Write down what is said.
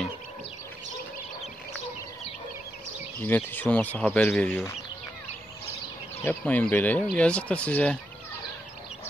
Millet hiç olmazsa haber veriyor. Yapmayın böyle ya. Yazıktır size.